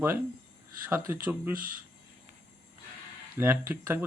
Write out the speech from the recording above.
By 7-এ 24, এক ঠিক থাকবে।